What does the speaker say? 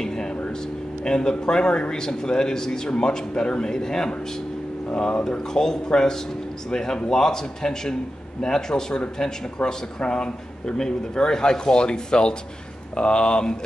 Hammers. And the primary reason for that is these are much better made hammers. They're cold pressed, so they have lots of tension, natural sort of tension across the crown. They're made with a very high quality felt.